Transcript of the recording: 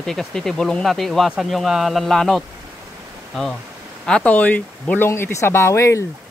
Ti kas ti bulong na ti iwasan yung lanlanot. Oh. Atoy bulong iti sabawil.